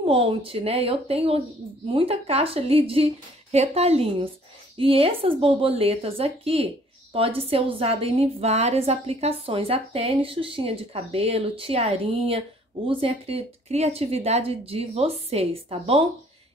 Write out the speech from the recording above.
Monte, né? Eu tenho muita caixa ali de retalhinhos. E essas borboletas aqui pode ser usada em várias aplicações, até em xuxinha de cabelo, tiarinha. Usem a criatividade de vocês, tá bom?